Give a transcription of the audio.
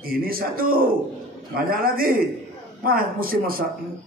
Ini satu. Banyak lagi. Mah musim masa.